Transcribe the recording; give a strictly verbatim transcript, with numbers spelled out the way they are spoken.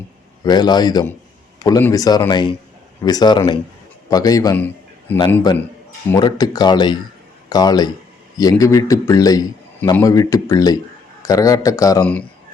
வேலாயுதம். புலன் விசாரணை விசாரணை. பகைவன் நண்பன். முரட்டுக்காளை காளை. எங்க வீட்டுப் பிள்ளை நம்ம வீட்டுப் பிள்ளை. கரகாட்டக்காரன்.